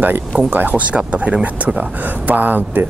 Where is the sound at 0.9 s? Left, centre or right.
Right.